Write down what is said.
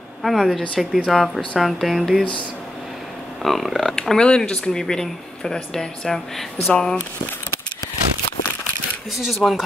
I'm gonna just take these off or something. These, oh my god. I'm really just gonna be reading for this day. So this is all. This is just one.